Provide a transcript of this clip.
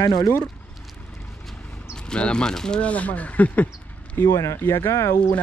Nanolur. Me dan las manos. No dan las manos. Y bueno, y acá hubo una